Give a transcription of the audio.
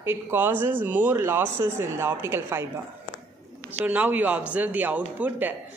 It causes more losses in the optical fiber. So now you observe the output.